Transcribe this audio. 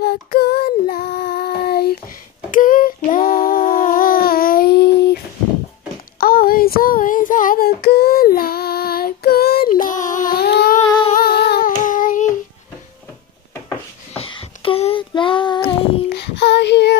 A good life, good life. Always, always have a good life, good life, good life. I hear.